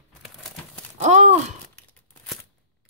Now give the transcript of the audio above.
Oh.